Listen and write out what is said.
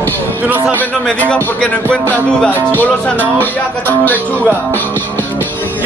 Tú no sabes, no me digas porque no encuentras dudas. Chibolo zanahoria, acá está tu lechuga.